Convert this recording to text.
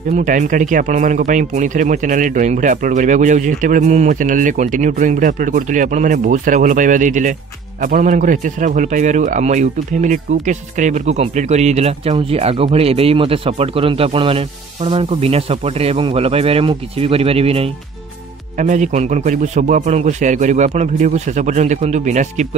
ଏବେ ମୁଁ ଟାଇମ୍ କାଢ଼ିକି ଆପଣମାନଙ୍କ ପାଇଁ ପୁଣି ଥରେ ମୋ ଚ୍ୟାନେଲରେ drawing video upload କରିବାକୁ ଯାଉଛି। ଯେତେବେଳେ ମୁଁ ମୋ ଚ୍ୟାନେଲରେ continue drawing video upload କରୁଥିଲି, ଆପଣମାନେ ବହୁତ ସାରା ଭଲ ପାଇବା ଦେଇଥିଲେ। ଆପଣମାନଙ୍କର ଏତେ ସାରା ଭଲ ପାଇବାରୁ ଆମ YouTube family 2K ସବସ୍କ୍ରାଇବରକୁ complete କରିଦେଇଥିଲା। ଚାହୁଁଛି ଆଗ ଭଳି ଏବେ ବି ମୋତେ ସପୋର୍ଟ କରନ୍ତୁ ଆପଣମାନେ। ଆପଣମାନଙ୍କ ବିନା ସପୋର୍ଟରେ ଏବଂ ଭଲ ପାଇବାରେ ମୁଁ କିଛି ବି କରିପାରିବି ନାହିଁ। ଆମେ ଆଜି କ'ଣ କ'ଣ କରିବୁ, ସବୁ ଆପଣଙ୍କୁ ସେୟାର କରିବୁ। ଆପଣ ଭିଡ଼ିଓକୁ ଶେଷ ପର୍ଯ୍ୟନ୍ତ ଦେଖନ୍ତୁ ବିନା ସ୍କିପ୍।